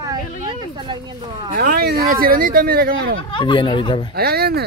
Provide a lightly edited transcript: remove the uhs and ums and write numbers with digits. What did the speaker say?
Ay, en la sirenita, mira, camarón. Viene ahorita, pues. Allá viene.